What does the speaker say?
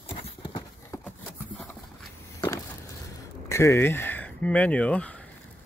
Okay, menu.